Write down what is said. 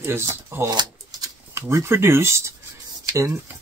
Is all reproduced in